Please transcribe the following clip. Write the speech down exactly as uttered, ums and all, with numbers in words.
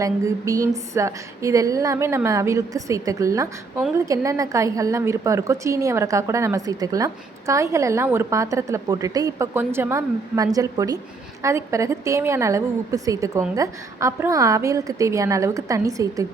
கிழங்கு, பீன்ஸ் இது எல்லாமே நம்ம அவியலுக்கு சேர்த்துக்கலாம். உங்களுக்கு என்னென்ன காய்கள்லாம் விருப்பம் இருக்கோ, சீனி அவரைக்காய் கூட நம்ம சேர்த்துக்கலாம். காய்களெல்லாம் ஒரு பாத்திரத்தில் போட்டுட்டு இப்போ கொஞ்சமாக மஞ்சள் பொடி, அதுக்கு பிறகு தேவையான அளவு உப்பு சேர்த்துக்கோங்க. அப்புறம் அவியலுக்கு தேவையான அளவுக்கு தண்ணி சேர்த்து.